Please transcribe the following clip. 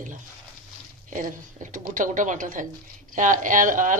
দিলাম। এরকম একটু গোটা গোটা বাটা থাকবে। আর।